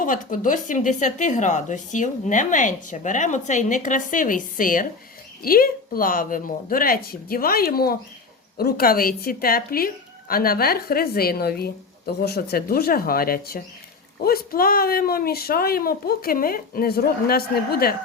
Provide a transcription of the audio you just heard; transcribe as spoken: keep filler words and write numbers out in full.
Сироватку до сімдесяти градусів, не менше. Беремо цей некрасивий сир і плавимо. До речі, вдіваємо рукавиці теплі, а наверх резинові, того що це дуже гаряче. Ось плавимо, мішаємо, поки ми не зроб... у нас не буде.